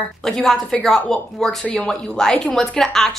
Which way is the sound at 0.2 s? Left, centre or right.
Centre.